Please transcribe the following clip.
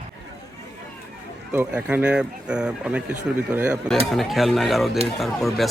তো এখানে অনেক কিছুর ভিতরে আপনাদের এখানে খেলনা গারদের, তারপর।